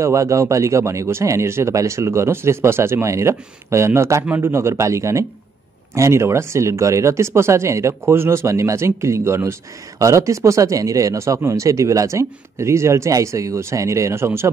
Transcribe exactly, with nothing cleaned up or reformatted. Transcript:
वा गाउँपालिका भनेको छ, यहाँनिर चाहिँ तपाईँले सेलेक्ट गर्नुहोस्। त्यस पश्चात चाहिँ म यहाँनिर न काठमाडौँ नगरपालिका नै यहाँनिरबाट सेलेक्ट गरेर त्यस पश्चात चाहिँ यहाँनिर खोज्नुहोस् भन्नेमा चाहिँ क्लिक गर्नुहोस् र त्यस पश्चात चाहिँ यहाँनिर हेर्न सक्नुहुन्छ यति बेला चाहिँ रिजल्ट चाहिँ आइसकेको छ। यहाँनिर हेर्न सक्नुहुन्छ।